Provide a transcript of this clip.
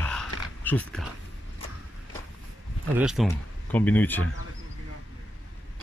Szóstka. A zresztą kombinujcie.